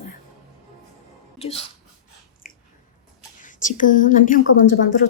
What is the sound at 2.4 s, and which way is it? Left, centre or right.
Biting, left.